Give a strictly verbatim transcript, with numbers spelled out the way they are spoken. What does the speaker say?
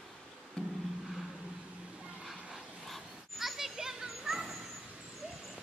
Als ik weer.